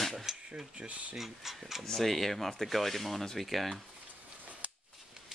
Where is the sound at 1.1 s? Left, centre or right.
Centre.